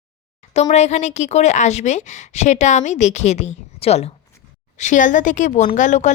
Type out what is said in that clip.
তোমরা এখানে কি করে আসবে সেটা আমি দেখিয়ে দিই, চলো। শিয়ালদা থেকে বনগাঁ লোকাল।